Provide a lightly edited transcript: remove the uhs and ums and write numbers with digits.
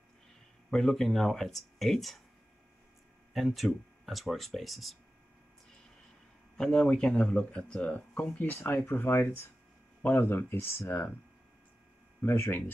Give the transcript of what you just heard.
We're looking now at 8 and 2 as workspaces. And then we can have a look at the conkeys I provided. One of them is measuring the